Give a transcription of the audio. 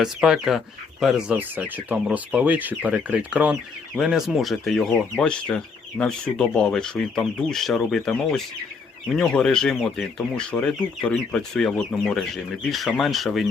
Безпека, перш за все, чи там розпалить, чи перекрить кран. Ви не зможете його, бачите, на всю добавити, що він там дужче робитиме. Ось у нього режим один, тому що редуктор, він працює в одному режимі. Більше-менше ви.